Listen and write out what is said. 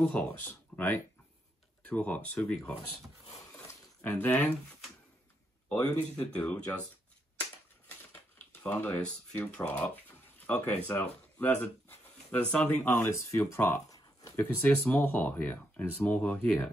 Two holes, right? Two holes, two big holes. And then all you need to do, just find this fuel probe. Okay, so there's something on this fuel probe. You can see a small hole here and a small hole here.